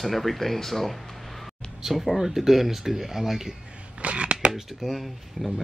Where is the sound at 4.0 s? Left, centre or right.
Right.